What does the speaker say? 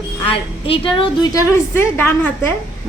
আর এইটারও দুইটা রয়েছে ডান হাতে।